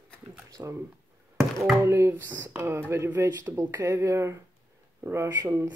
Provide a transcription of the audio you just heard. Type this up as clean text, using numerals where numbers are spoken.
Some olives, vegetable caviar, Russian.